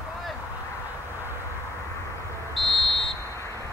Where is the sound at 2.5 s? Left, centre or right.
Centre.